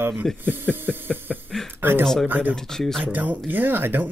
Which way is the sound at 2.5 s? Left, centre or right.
Centre.